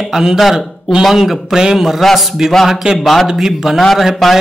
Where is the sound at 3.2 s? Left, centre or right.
Centre.